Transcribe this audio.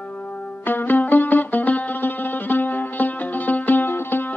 (no speech)